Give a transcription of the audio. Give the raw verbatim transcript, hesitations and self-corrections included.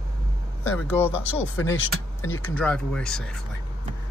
There we go, that's all finished and you can drive away safely.